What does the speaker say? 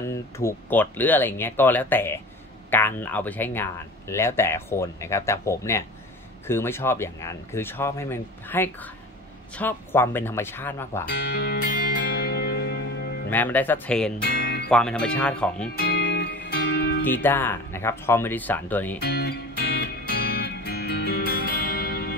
ถูกกดหรืออะไรเงี้ยก็แล้วแต่การเอาไปใช้งานแล้วแต่คนนะครับ แต่ผมเนี่ย คือไม่ชอบอย่างนั้น คือชอบให้มันให้ ชอบความเป็นธรรมชาติมากกว่า แม้มันได้sustain ความเป็นธรรมชาติของ กีตาร์นะครับ Tom Edison ตัวนี้